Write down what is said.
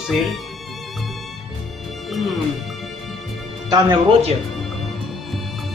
Сіль. Тане в роті.